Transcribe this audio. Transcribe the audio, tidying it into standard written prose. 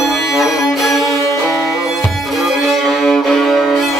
(no speech)